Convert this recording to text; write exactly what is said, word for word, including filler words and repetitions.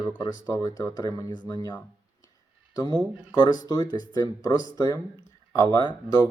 Використовуйте отримані знання. Тому користуйтесь цим простим, але